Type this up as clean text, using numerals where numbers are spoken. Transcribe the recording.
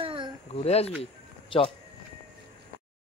ঘুরে আসবি? চ।